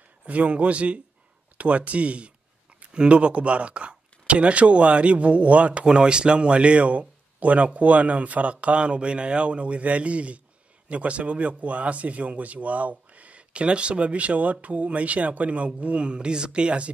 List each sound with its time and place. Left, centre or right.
0.3 s speech: right